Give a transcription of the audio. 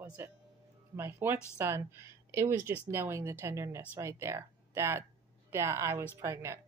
Was it my fourth son? It was just knowing the tenderness right there that I was pregnant.